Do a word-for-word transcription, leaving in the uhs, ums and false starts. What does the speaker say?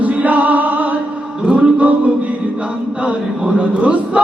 হুঁশিয়ার, দুর্গম গিরিকান্তারে মোরা। দুস্থ।